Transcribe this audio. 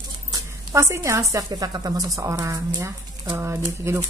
Pastinya setiap kita ketemu seseorang ya di kehidupan.